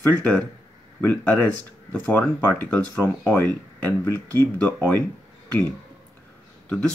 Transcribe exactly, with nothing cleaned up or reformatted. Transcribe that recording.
Filter will arrest the foreign particles from oil and will keep the oil clean. So this